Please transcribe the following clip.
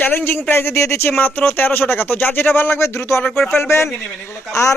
Challenging প্রাইসে দিয়ে দিচ্ছি মাত্র 1300 টাকা। তো যার যেটা ভালো লাগবে দ্রুত অর্ডার করে ফেলবেন। আর